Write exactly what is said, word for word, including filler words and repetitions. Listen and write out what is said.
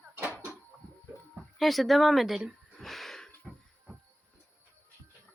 Neyse, devam edelim.